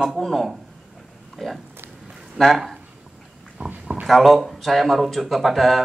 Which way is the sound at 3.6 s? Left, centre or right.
Right.